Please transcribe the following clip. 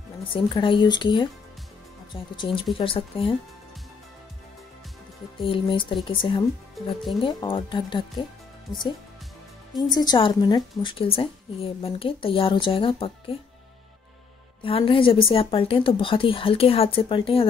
मैंने सेम कढ़ाई यूज की है, आप चाहें तो चेंज भी कर सकते हैं। देखिए तेल में इस तरीके से हम रख देंगे और ढक ढक के इसे 3 से 4 मिनट मुश्किल से ये बन के तैयार हो जाएगा पक के। ध्यान रहे जब इसे आप पलटें तो बहुत ही हल्के हाथ से पलटें।